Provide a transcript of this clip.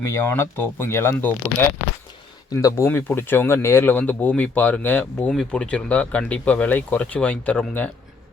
அருமையான தோப்புங்க, இளந்தோப்புங்க. இந்த பூமி பிடிச்சவங்க நேரில் வந்து பூமி பாருங்கள். பூமி பிடிச்சிருந்தா கண்டிப்பாக விலை குறைச்சி வாங்கி தரோமுங்க.